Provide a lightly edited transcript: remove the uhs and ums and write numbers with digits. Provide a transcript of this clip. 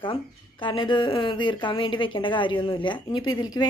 കാരണം ഇത് വീർക്കാൻ വേണ്ടി വെക്കേണ്ട കാര്യമൊന്നുമില്ല. ഇനിയിപ്പോൾ ഇതിലേക്ക്.